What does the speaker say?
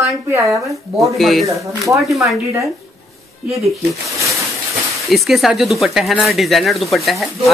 Demand पे आया हुआ है, बहुत डिमांडेड है। ये देखिए, इसके साथ जो दुपट्टा है ना, डिजाइनर दुपट्टा है।